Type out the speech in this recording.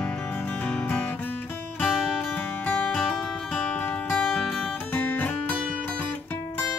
(no speech)